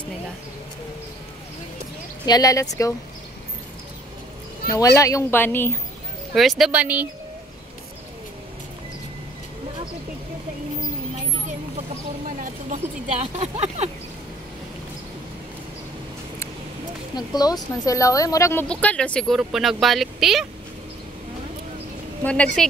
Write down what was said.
Nila. Yalla, let's go. Nawala yung bunny. Where's the bunny? Naa picture sa imo ni. May di kay mo pagkapurma na atubang si Ja. Nag-close man sila. Oy, murag mabukad ra siguro po nagbalik ti. Nagsige.